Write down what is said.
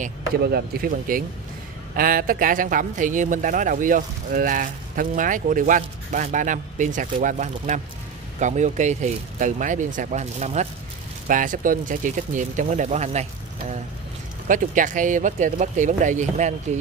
Chưa bao gồm chi phí vận chuyển. Tất cả sản phẩm thì như mình đã nói đầu video là thân máy của DeWalt bảo hành 3 năm, pin sạc DeWalt bảo hành 1 năm, còn Milwaukee thì từ máy pin sạc bảo hành 1 năm hết. Và Shoptune sẽ chịu trách nhiệm trong vấn đề bảo hành này. Có trục trặc hay bất kỳ vấn đề gì mấy anh chị.